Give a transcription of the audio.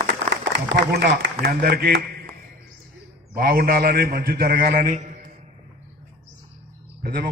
తప్పకుండా మీ అందరికీ బాగుండాలని, మంచి జరగాలని పెద్దమ్మ.